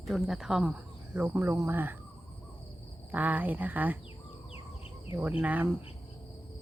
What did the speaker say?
ต้นกระท่อมล้มลงมา ตายนะคะ โดนน้ำ